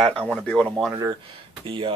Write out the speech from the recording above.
I want to be able to monitor the